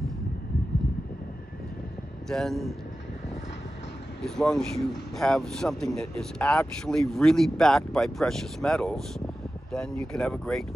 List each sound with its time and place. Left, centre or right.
2.2 s speech: centre
4.2 s speech: centre